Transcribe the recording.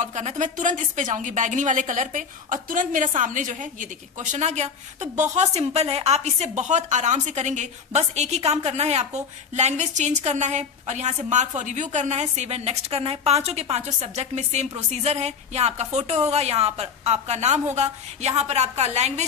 करना है, तो मैं तुरंत इस पे जाऊंगी बैगनी वाले कलर पे और तुरंत मेरा सामने जो है ये देखिए क्वेश्चन आ गया। तो बहुत सिंपल है, आप इससे बहुत आराम से करेंगे। बस एक ही काम करना है आपको, लैंग्वेज चेंज करना है और यहाँ से mark for review करना है, save and next करना है। पांचों के पांचों सब्जेक्ट में सेम प्रोसीजर है। यहाँ आपका फोटो होगा, यहाँ पर आपका नाम होगा, यहाँ पर आपका लैंग्वेज।